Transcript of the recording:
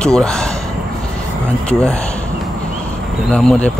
Hancur lah. Hancur eh. Dah lama.